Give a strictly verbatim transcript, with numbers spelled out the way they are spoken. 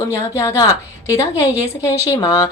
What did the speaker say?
အများပြားကဒေသခံရဲစခန်းရှိမှာ။